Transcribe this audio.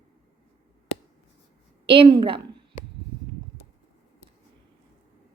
M gram.